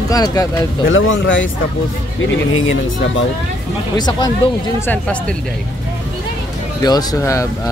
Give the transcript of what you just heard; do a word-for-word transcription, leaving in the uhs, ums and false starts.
Dalawang rice tapos hingi ng sabaw. Uy, sa kwan dong, Jinsan Pastel day. They also have uh,